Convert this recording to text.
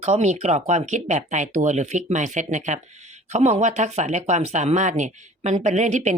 เขามีกรอบความคิดแบบตายตัวหรือ fixed mindset นะครับ เขามองว่าทักษะและความสามารถเนี่ยมันเป็นเรื่องที่เป็น